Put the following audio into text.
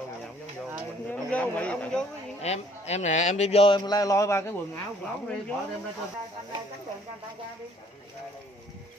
Em nè, em đi vô em lôi ba cái quần áo của ổng đi, bỏ đem ra cho.